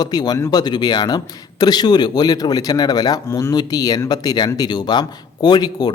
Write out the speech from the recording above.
69 രൂപയാണ്. തൃശ്ശൂർ 1 ലിറ്റർ വെളിച്ചെണ്ണയുടെ വില 382 രൂപ. കോഴിക്കോട്.